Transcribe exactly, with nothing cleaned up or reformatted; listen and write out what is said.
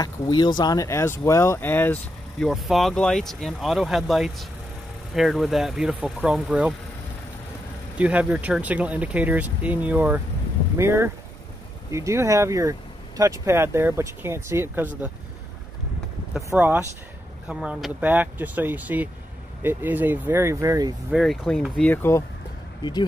Wheels on it, as well as your fog lights and auto headlights paired with that beautiful chrome grille. Do have your turn signal indicators in your mirror. You do have your touchpad there, but you can't see it because of the, the frost. Come around to the back just so you see it is a very, very, very clean vehicle. You do